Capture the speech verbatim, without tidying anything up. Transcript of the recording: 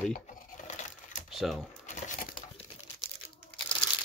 So.